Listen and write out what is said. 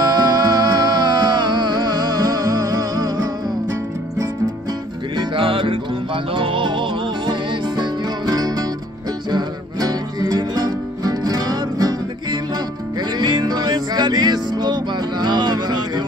Gritar con valor, sí señor, echarme tequila, tequila, qué lindo es Jalisco, palabra de